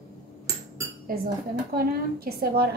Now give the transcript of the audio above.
اضافه می‌کنم که 3 بار.